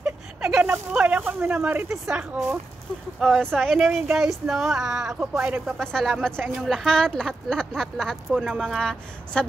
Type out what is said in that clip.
Naghanap buhay ako, minamarites ako. Oh, so anyway guys, no, ako po ay nagpapasalamat sa inyong lahat, lahat, lahat, lahat, lahat po ng mga